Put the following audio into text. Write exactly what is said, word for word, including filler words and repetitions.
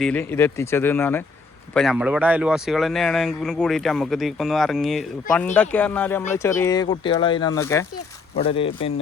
ഇത് എത്തിച്ചത് എന്നാണ്. ഇപ്പം നമ്മളിവിടെ അയൽവാസികൾ തന്നെയാണെങ്കിലും കൂടിയിട്ട് നമുക്ക് ഇതിക്കൊന്നും ഇറങ്ങി, പണ്ടൊക്കെ പറഞ്ഞാൽ നമ്മൾ ചെറിയ കുട്ടികളായിരുന്നൊക്കെ ഇവിടെ ഒരു പിന്നെ.